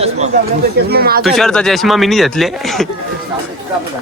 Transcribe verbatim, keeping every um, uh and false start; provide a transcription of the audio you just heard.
तुषारचा चष्मा मी घेतले.